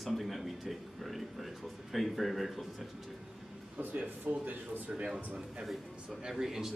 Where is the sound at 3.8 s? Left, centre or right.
Right.